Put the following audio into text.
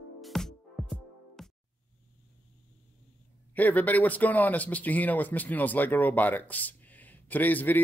Hey everybody, what's going on? It's Mr. Hino with Mr. Hino's LEGO Robotics. Today's video